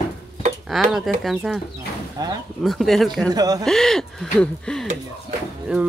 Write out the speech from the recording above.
Ah, ¿no te has cansado? ¿Ah? No te has cansado. No.